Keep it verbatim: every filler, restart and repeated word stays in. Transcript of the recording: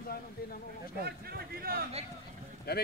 Sein und den dann auch noch.